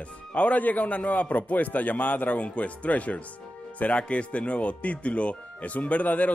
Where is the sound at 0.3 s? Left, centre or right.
Left.